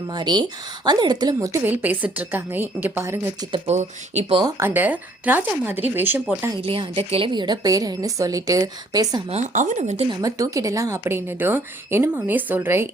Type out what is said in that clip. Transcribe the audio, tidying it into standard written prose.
மாதிரி அந்த இடத்துல முத்துவேல் பேசிட்டு இருக்காங்க. இங்க பாருங்க சித்தப்போ, இப்போ அந்த ராஜா மாதிரி வேஷம் போட்டான் இல்லையா அந்த கிழவியோட பேருன்னு சொல்லிட்டு பேசாம அவனை வந்து நம்ம தூக்கிடலாம் அப்படின்னதும் என்னமாவனே சொல்றேன்.